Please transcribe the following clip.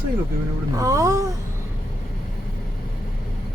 ഇവനിവിടുന്ന്. ആ.